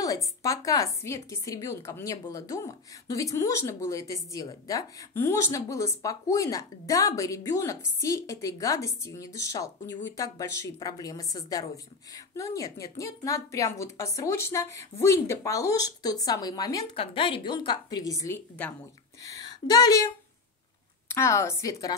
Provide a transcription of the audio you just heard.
Пока Светки с ребенком не было дома, но ведь можно было это сделать, да? Можно было спокойно, дабы ребенок всей этой гадостью не дышал. У него и так большие проблемы со здоровьем. Но нет, нет, нет, надо прям вот срочно вынь да положь в тот самый момент, когда ребенка привезли домой. Далее Светка